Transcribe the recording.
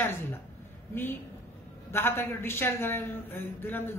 दिला. मी 10 तारखेला डिस्चार्ज दिल्यानंतर.